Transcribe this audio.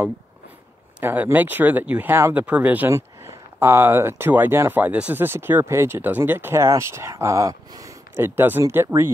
Make sure that you have the provision to identify. This is a secure page. It doesn't get cached. It doesn't get reused.